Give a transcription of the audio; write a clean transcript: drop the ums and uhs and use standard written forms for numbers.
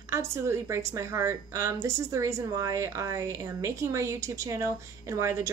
Absolutely breaks my heart. This is the reason why I am making my YouTube channel and why the